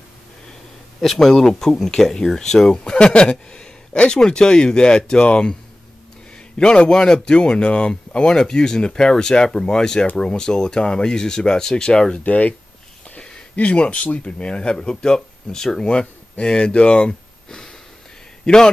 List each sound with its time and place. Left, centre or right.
1.0 s speech: centre; by 5.6 s left
6.6 s speech: left
12.2 s speech: left
13.2 s a sound: left
14.0 s a man's voice: left